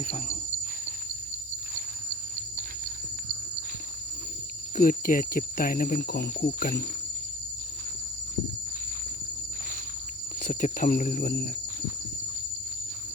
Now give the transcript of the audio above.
ฟัง เกิดแก่เจ็บตายนั้นเป็นของคู่กัน สัจธรรมล้วนๆนะ